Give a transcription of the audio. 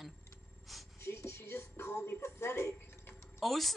She just called me pathetic. Oh.